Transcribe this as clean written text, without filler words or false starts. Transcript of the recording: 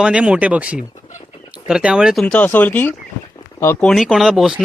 मोठे पक्षी. तर त्यामुळे तुमचं असं होईल की कोणी कोणाला बोसणार.